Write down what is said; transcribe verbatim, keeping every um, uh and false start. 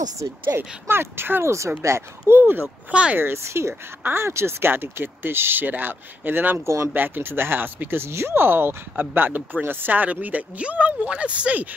Today. My turtles are back. Ooh, the choir is here. I just got to get this shit out. And then I'm going back into the house because you all are about to bring a side of me that you don't want to see.